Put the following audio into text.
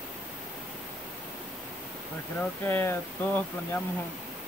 Pues creo que todos planeamos.